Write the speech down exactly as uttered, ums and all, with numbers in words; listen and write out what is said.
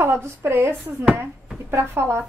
Falar dos preços, né? E pra falar